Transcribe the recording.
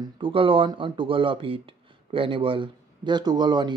Toggle on and toggle off it to enable. Just toggle on.